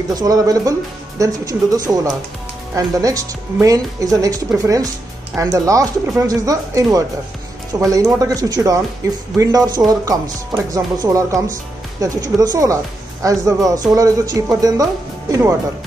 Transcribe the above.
If the solar available, then switch into the solar. And the next main is the next preference, and the last preference is the inverter. So while the inverter gets switched on, if wind or solar comes, for example solar comes, then switch into the solar, as the solar is cheaper than the inverter.